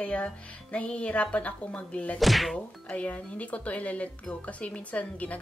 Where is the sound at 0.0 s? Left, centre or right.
Left.